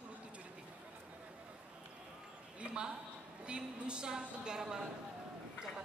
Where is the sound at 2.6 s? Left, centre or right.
Right.